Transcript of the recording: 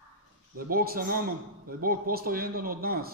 Da je Bog sa nama, da je Bog postao jedan od nas.